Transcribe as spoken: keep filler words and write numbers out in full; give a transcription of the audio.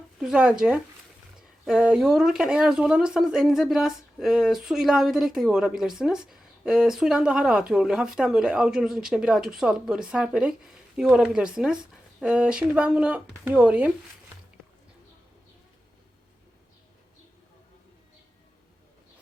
Güzelce e, yoğururken eğer zorlanırsanız elinize biraz e, su ilave ederek de yoğurabilirsiniz. E, suyla daha rahat yoğruluyor. Hafiften böyle avucunuzun içine birazcık su alıp böyle serperek yoğurabilirsiniz. E, şimdi ben bunu yoğurayım.